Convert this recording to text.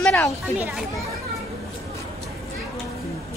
मेरा।